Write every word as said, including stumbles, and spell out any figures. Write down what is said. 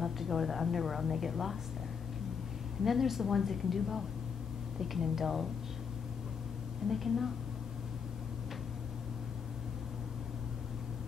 Love to go to the underworld and they get lost there. And then there's the ones that can do both. They can indulge and they can not.